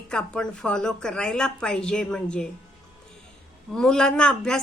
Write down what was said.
आपण फॉलो करायला पाहिजे म्हणजे मुलांना अभ्यास.